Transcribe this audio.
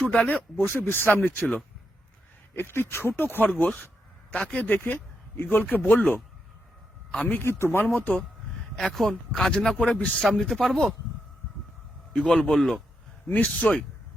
ডালে বসে বিশ্রাম নিচ্ছিল। একটি ছোট খরগোশ তাকে দেখে ঈগলকে বলল, আমি কি তোমার মতো এখন কাজ না করে বিশ্রাম নিতে পারবো? ঈগল বলল, নিশ্চয়।